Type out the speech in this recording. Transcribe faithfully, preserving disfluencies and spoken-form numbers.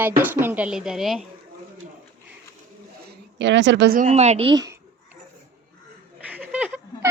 ಅಡ್ಜಸ್ಟ್ಮೆಂಟಲ್ಲಿದ್ದಾರೆ. ಇವರನ್ನು ಸ್ವಲ್ಪ ಝೂಮ್ ಮಾಡಿ.